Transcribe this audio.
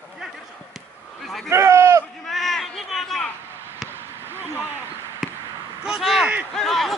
Wyjazd!